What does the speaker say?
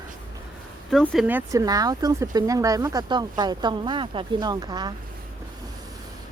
ถึงสิเหน็ดสิหนาวถึงสิเป็นยังไงมันก็ต้องไปต้องมาค่ะพี่น้องค่ะ